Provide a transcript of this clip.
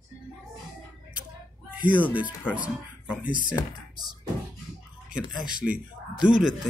heal this person from his symptoms, can actually do the